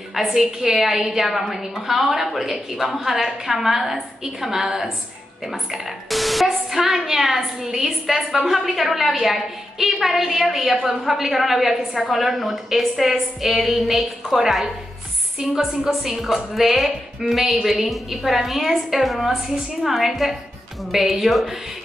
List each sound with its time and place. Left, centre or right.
0.1 s a woman's voice: centre
15.4 s a woman's voice: centre